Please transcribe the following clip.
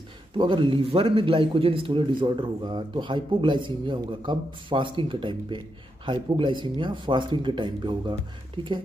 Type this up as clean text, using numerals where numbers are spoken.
तो अगर लीवर में glycogen storage disorder होगा तो हाइपोग्लाइसीमिया होगा। कब? फास्टिंग के टाइम पे। हाइपोग्लाइसीमिया फास्टिंग के टाइम पे होगा, ठीक है।